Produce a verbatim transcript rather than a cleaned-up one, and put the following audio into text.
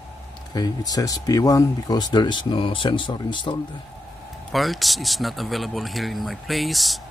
Okay, it says P one because there is no sensor installed. Parts is not available here in my place.